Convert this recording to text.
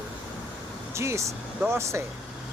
Gis, 12.